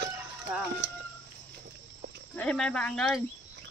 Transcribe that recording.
Vâng. Đây mai vàng đây.